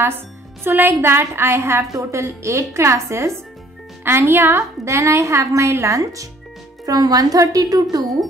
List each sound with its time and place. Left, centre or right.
0.7 s a woman's voice: right
6.9 s a woman's voice: right